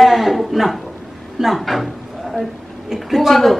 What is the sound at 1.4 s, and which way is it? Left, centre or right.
Speech, centre.